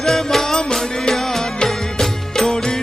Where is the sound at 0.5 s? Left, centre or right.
Centre.